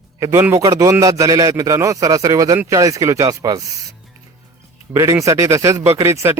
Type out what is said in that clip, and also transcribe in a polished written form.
हे दोन बोकड दोन दात झालेले आहेत मित्रांनो. सरासरी वजन 40 किलोच्या आसपास. ब्रिडिंगसाठी तसेच बकरीदसाठी.